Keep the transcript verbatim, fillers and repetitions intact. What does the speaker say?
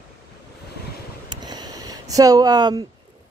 So, um,